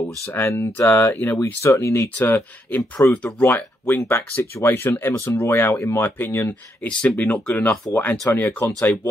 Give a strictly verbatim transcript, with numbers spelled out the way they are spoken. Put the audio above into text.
And, uh, you know, we certainly need to improve the right wing-back situation. Emerson Royal, in my opinion, is simply not good enough for what Antonio Conte